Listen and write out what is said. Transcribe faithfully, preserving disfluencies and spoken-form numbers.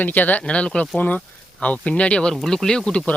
நிற்காத, நிழலுக்குள்ளே போகணும். அவள் பின்னாடி அவர் முள்ளுக்குள்ளேயே கூட்டி போகிறான்.